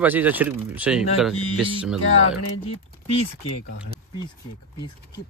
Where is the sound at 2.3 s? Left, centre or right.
Left.